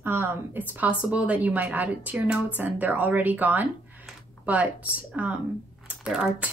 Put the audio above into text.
It's possible that you might add it to your notes and they're already gone, but there are